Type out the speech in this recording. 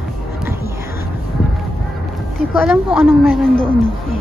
Ayan. Hindi ko alam kung anong meron doon. Oh.